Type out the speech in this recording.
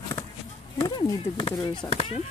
We don't need to go to the reception.